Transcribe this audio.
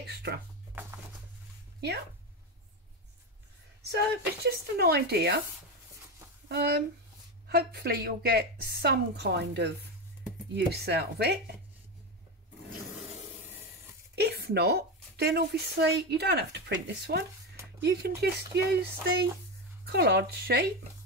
Extra. Yeah. So it's just an idea. Hopefully you'll get some kind of use out of it. If not, then obviously you don't have to print this one. You can just use the collage sheet.